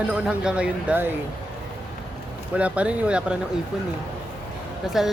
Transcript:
Noon hanggang ngayon, day. Wala pa rin ng ipon eh. Nasa